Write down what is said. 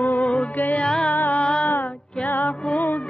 हो गया, क्या हो।